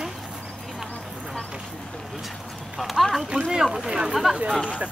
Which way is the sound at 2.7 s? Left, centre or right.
Centre.